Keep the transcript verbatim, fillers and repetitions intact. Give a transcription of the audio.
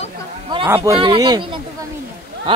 Ah, pues sí. En tu familia.